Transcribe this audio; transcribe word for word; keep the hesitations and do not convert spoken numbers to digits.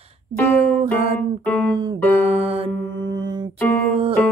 Điêu hát cùng đàn Chúa.